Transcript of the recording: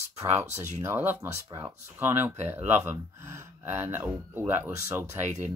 Sprouts, as you know, I love my sprouts. I can't help it. I love them. And all that was sauteed in